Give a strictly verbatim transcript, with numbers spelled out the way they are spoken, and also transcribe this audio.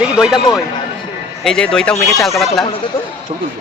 দেখি দইটা কই? এই যে দইটাও মেখেছে হালকা পাতলা।